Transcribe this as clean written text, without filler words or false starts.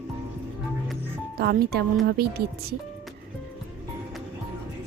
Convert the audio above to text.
তো আমি তেমনভাবেই দিচ্ছি।